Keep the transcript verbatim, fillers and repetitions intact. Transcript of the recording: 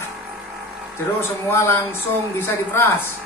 Jeruk semua langsung bisa diperas.